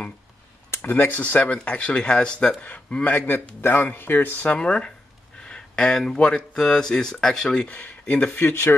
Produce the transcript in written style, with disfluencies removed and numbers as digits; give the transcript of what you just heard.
The Nexus 7 actually has that magnet down here somewhere, and what it does is actually in the future